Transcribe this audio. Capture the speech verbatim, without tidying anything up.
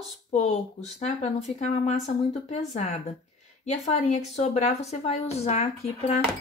Aos poucos, tá? Pra não ficar uma massa muito pesada. E a farinha que sobrar, você vai usar aqui pra